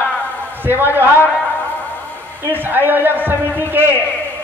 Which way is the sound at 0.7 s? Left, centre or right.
Right.